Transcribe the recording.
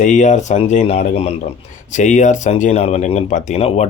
செய்யார் சஞ்சய் நாடக மன்றம். செய்யார் சஞ்சய் நாடகம் எங்கன்னு பார்த்தீங்கன்னா.